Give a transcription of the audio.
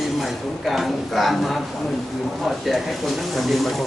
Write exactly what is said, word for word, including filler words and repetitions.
ปีใหม่สงกรานต์มาหมื่นผืนทอดแจกให้คนทั้งแผ่นดิน